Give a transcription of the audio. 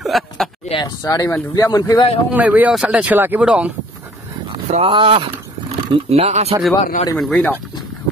Yes आदैमोन दुब्लिया मोनफैबाय। नै बैयाव सालथाय सोलाखिबो दं, फुरा ना आसार जोबा आरोना आदैमोन बैनाव।